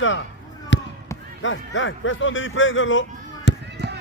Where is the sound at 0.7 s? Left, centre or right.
Left.